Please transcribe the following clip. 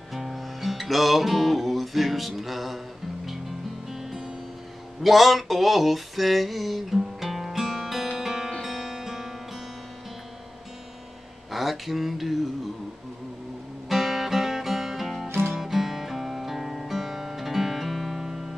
No, there's not one old thing I can do.